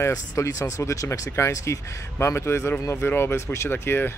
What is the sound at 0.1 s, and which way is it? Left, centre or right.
Speech, left.